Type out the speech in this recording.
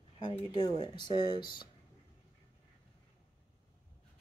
How do you do it? It says.